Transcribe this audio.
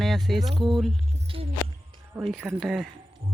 আছে স্কুল, ওইখানটায়।